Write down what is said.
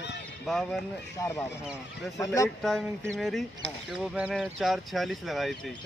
52। 4:52। हाँ, वैसे मतलब एक टाइमिंग थी मेरी कि वो मैंने 4:46 लगाई थी।